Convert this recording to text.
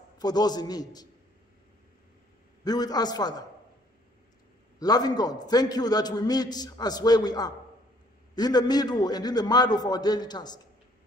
for those in need. Be with us, Father. Loving God, thank you that we meet us where we are, in the middle and in the mud of our daily task.